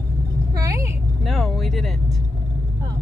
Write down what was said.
Right? No, we didn't. Oh.